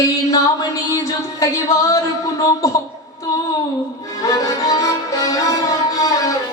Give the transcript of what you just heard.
এই নাম নিয়ে যদি একবার কোনো ভক্ত।